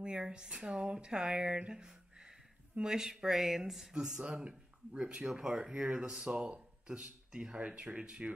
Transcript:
We are so tired. Mush brains. The sun rips you apart here. The salt just dehydrates you.